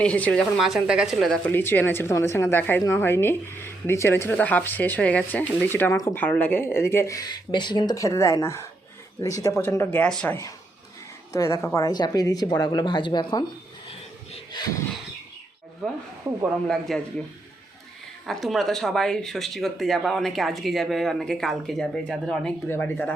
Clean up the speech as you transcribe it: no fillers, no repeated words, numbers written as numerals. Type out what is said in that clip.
এসেছিলো যখন মাছ আনতে গেছিলো, দেখো লিচু এনেছিল, তোমাদের সঙ্গে দেখানো হয়নি। লিচু এনেছিল, তো হাফ শেষ হয়ে গেছে। লিচুটা আমার খুব ভালো লাগে, এদিকে বেশি কিন্তু খেতে দেয় না, লিচুতে প্রচণ্ড গ্যাস হয়। তো এ দেখো কড়াই চাপিয়ে দিয়েছি, বড়াগুলো ভাজবো এখন। ভাজবো, খুব গরম লাগছে আজকে। আর তোমরা তো সবাই ষষ্ঠী করতে যাবা, অনেকে আজকে যাবে, অনেকে কালকে যাবে, যাদের অনেক দূরে বাড়ি তারা।